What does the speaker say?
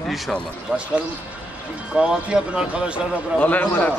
İnşallah. Başkanım, kahvaltı yapın arkadaşlarla beraber. Allah'a emanet.